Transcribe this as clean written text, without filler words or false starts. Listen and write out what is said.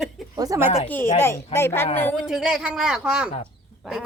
โอ้สมัยตะกี้ได้1,000 ถึงเลขครั้งแรกความ ครับ เป็น